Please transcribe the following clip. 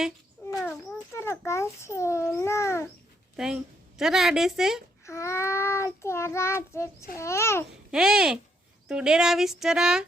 ના, પુત્ર કશે ના. તઈ ચરા દેશે. હા, ચરા છે. હે, તું ડેરાવીશ ચરા?